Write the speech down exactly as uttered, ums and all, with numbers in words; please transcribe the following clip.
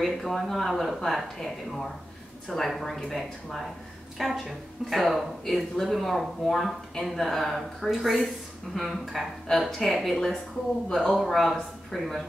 Red going on, I would apply a tad bit more to like bring it back to life. Gotcha. Okay. So it's a little bit more warmth in the uh, crease. Crease. Mm-hmm. Okay. A tad bit less cool, but overall it's pretty much.